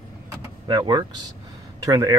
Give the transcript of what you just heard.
That works. Turn the air